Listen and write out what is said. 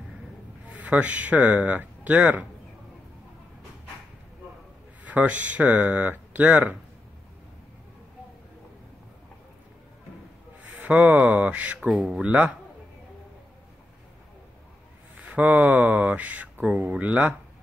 Försöker. Försöker. Förskola. Förskola.